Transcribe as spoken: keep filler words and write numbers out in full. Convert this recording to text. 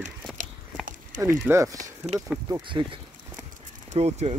And he left. And that's what toxic culture.